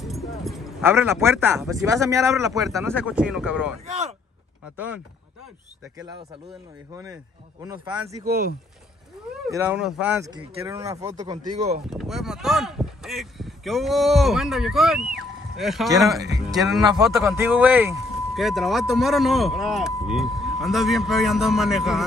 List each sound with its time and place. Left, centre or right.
0.0 s speech: centre
4.7 s speech: centre
6.9 s speech: centre
8.3 s speech: right
9.5 s speech: centre
11.9 s speech: centre